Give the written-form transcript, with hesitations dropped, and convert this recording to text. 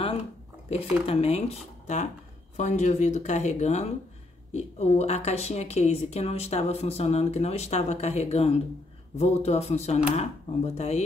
Perfeitamente, tá? Fone de ouvido carregando. E a caixinha case que não estava funcionando, que não estava carregando, voltou a funcionar. Vamos botar aí.